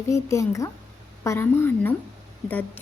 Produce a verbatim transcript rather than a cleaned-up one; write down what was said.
నైవేద్యంగా పరమాన్నం. దధి.